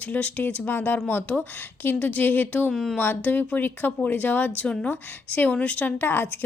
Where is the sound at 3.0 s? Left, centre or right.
Left.